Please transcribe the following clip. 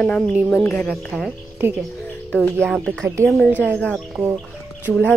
नाम नीमन घर रखा है, ठीक है। तो यहाँ पे खटिया मिल जाएगा आपको, चूल्हा।